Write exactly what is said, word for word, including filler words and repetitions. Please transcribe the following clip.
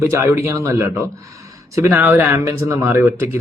പോയി ചായ കുടിക്കാനൊന്നും അല്ല കേട്ടോ. സിബിൻ ആ ഒരു ആംബിയൻസ് നിന്ന് മാറി ഒറ്റയ്ക്ക്.